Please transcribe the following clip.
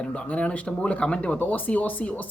അങ്ങനെയാണ് ഇഷ്ടംപോലെ കമൻറ്റ് മൊത്തം OC OC.